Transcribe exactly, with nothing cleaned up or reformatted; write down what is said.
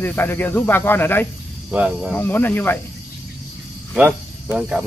Thì tạo điều kiện giúp bà con ở đây. Vâng, vâng. Mong muốn là như vậy. Vâng, vâng, cảm.